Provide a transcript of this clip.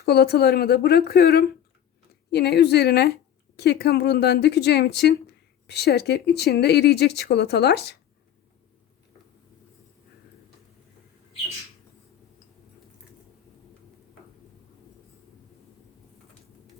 Çikolatalarımı da bırakıyorum. Yine üzerine kek hamurundan dökeceğim için pişerken içinde eriyecek çikolatalar.